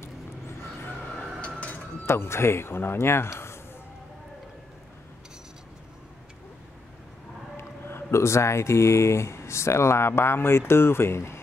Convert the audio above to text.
Tổng thể của nó nha. Độ dài thì sẽ là 34,